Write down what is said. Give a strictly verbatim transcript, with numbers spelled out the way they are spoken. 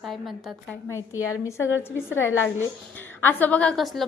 काय म्हणतात काय माहिती यार, मी सगळंच विसरायला लागले. असं बघा कसलं.